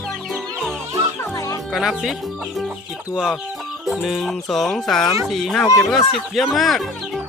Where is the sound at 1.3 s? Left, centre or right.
Left.